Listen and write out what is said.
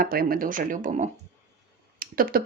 Ми дуже любимо. Тобто.